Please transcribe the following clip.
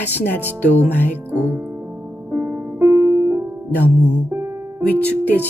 하신하지도 말고 너무 위축되지.